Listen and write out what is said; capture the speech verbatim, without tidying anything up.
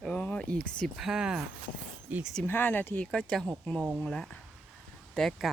อ๋ออีกสิบห้า อีกสิบห้านาทีก็จะหกโมงละ แต่อากาศ